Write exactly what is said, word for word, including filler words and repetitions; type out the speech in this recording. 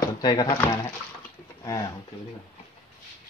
สนใจก็ทักมานะฮะ อ่าผมถือนี่ก่อน